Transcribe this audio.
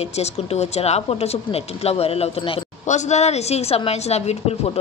చేసుకుంటూ వచ్చారు. ఆ ఫొటోస్ ఇప్పుడు నెట్టింట్లో వైరల్ అవుతున్నాయి. వసుధార రిషికి సంబంధించిన బ్యూటిఫుల్ ఫోటో.